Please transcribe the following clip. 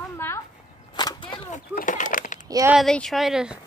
Come out. Their little poop head. Yeah, they try to.